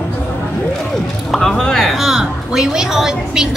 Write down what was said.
好喝哎。嗯，我以为哦冰。